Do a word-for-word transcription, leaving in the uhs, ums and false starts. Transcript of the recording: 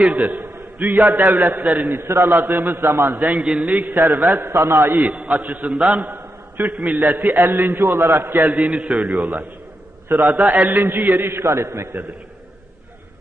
Dünya devletlerini sıraladığımız zaman zenginlik, servet, sanayi açısından Türk milleti ellinci olarak geldiğini söylüyorlar. Sırada ellinci yeri işgal etmektedir.